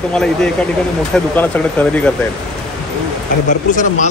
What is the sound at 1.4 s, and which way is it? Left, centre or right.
Speech, centre.